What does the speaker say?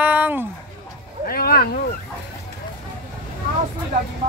Ayo Lang, lu. Asli daging.